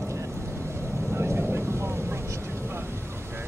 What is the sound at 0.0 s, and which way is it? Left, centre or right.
Vehicle, right.